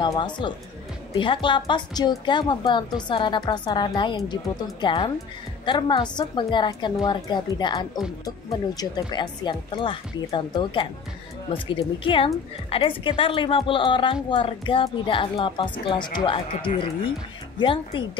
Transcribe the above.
Bawaslu. Pihak lapas juga membantu sarana prasarana yang dibutuhkan, termasuk mengarahkan warga binaan untuk menuju TPS yang telah ditentukan. Meski demikian, ada sekitar 50 orang warga binaan lapas kelas 2A Kediri yang tidak